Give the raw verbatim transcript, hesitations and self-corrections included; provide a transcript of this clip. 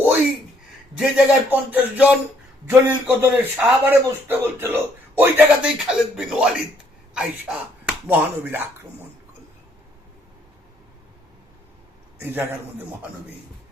ওই যে জায়গায় পঞ্চাশ জন জলিল কদরের সাহাবারে বসতে বলছিল, ওই জায়গাতেই খালেদ বিন ওয়ালিদ আইসা মহানবীর আক্রমণ করল। এই জায়গার মধ্যে মহানবী।